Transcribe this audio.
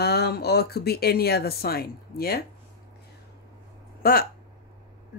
Or it could be any other sign, yeah? But